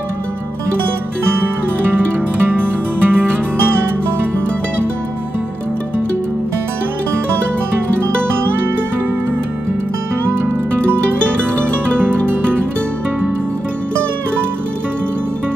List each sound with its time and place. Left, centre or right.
2.4 s music: right